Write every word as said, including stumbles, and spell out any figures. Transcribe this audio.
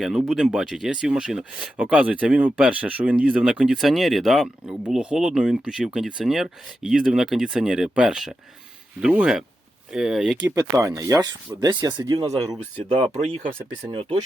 Ну, будемо бачити, я сів в машину. Оказується, він перше, що він їздив на кондиціонері, да, було холодно, він включив кондиціонер і їздив на кондиціонері. Перше. Друге, е, які питання? Я ж десь я сидів на загрузці, да, проїхався після нього. Точно.